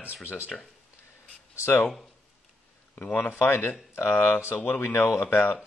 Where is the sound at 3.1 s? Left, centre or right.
Left.